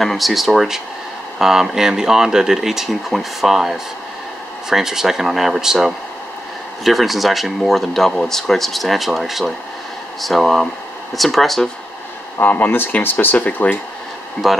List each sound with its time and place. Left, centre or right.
0.0 s speech: centre
12.4 s speech: left
14.4 s speech: centre